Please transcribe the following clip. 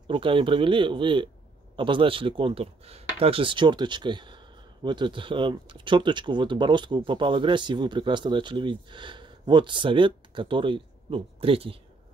Руками провели, вы обозначили контур. Также с черточкой. В черточку, в эту бороздку попала грязь, и вы прекрасно начали видеть. Вот совет, который, ну, третий.